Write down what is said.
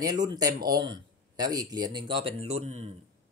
นี่รุ่นเต็มองค์ แล้วอีกเหรียญหนึ่งก็เป็นรุ่น